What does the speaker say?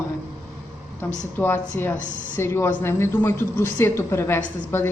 Там ситуація серйозна. Вони думають тут Грусету перевезти з.